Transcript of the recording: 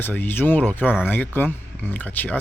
그래서 이중으로 교환 안 하게끔 같이.